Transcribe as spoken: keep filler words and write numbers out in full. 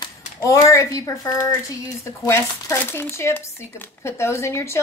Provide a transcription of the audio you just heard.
Or if you prefer to use the Quest protein chips, you could put those in your chili.